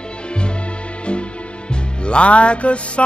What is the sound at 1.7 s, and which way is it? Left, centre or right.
Music, left.